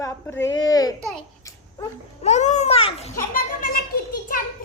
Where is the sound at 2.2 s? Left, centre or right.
Left.